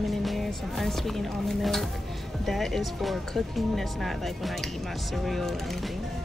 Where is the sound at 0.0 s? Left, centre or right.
Centre.